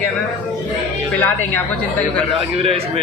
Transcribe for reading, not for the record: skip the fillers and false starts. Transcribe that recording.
ना, पिला देंगे आपको, चिंता क्यों कर रहे हो? इसमें।